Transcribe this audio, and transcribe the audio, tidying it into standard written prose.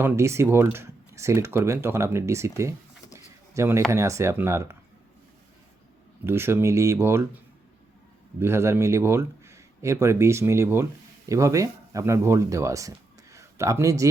যখন DC volt select করবেন তখন আপনি ডিসিতে, যেমন এখানে আছে আপনার 200 মিলি ভোল্ট, 2000 মিলি ভোল্ট, এরপরে 20 মিলি ভোল্ট, এভাবে আপনার ভোল্ট দেওয়া আছে। তো আপনি যে